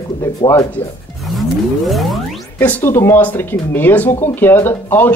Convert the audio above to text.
The Guardian. Estudo mostra que, mesmo com queda,